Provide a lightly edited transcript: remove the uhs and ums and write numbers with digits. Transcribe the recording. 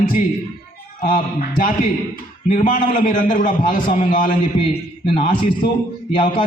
మంచి జాతి నిర్మాణంలో మీరందరూ కూడా భాగస్వామ్యం కావాలని చెప్పి నేను ఆశిస్తూ ఈ అవకాశం.